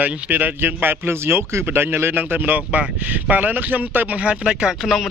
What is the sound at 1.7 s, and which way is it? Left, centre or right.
Speech, right.